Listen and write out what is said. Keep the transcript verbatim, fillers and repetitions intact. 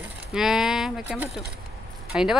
ഏ, വെക്കാൻ പറ്റും. അതിന്റെ.